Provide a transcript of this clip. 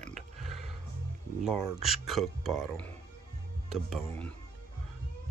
Large Coke bottle, the bone.